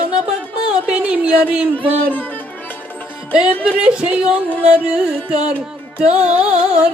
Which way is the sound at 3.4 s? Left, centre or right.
Centre.